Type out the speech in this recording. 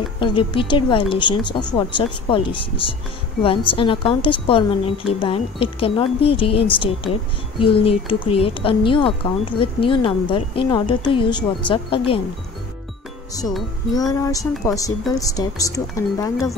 Or repeated violations of WhatsApp's policies. Once an account is permanently banned, it cannot be reinstated. You'll need to create a new account with new number in order to use WhatsApp again. So, here are some possible steps to unban the